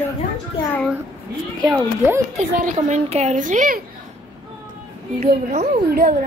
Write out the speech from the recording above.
क्या हो गया? इतने सारे कमेंट कह रहे थे, वीडियो बनाओ, वीडियो बनाओ।